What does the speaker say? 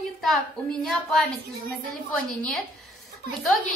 Не так, у меня памяти же на телефоне нет. В итоге